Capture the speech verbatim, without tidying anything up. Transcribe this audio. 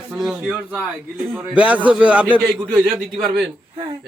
Sure যায় গেলি পরে। ব্যাস আপনি এই গুটি ওই জায়গায় দিতে পারবেন?